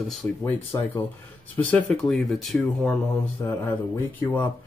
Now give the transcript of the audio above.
The sleep-wake cycle, specifically the two hormones that either wake you up.